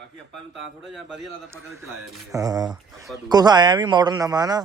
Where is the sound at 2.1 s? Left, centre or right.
Centre.